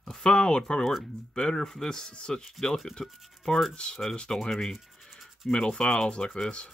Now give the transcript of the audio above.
A file would probably work better for this such delicate parts. I just don't have any metal files like this.